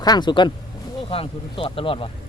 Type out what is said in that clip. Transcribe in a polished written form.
ข้างสุดกัน โอ้ข้างสุดสอดตลอดว่ะ